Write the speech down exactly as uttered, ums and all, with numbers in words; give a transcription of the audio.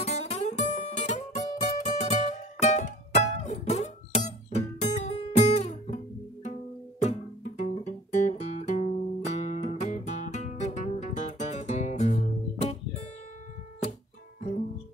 (no speech)